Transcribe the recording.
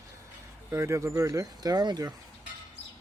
Öyle ya da böyle devam ediyor.